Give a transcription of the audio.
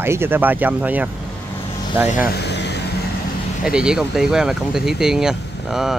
Cho tới 300 thôi nha. Đây ha. Cái địa chỉ công ty của em là công ty Thủy Tiên nha. Đó,